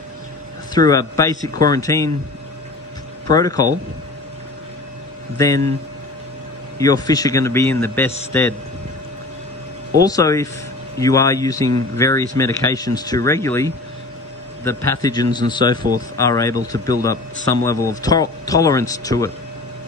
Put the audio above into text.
Through a basic quarantine protocol, then your fish are going to be in the best stead. Also, if you are using various medications too regularly, the pathogens and so forth are able to build up some level of tolerance to it.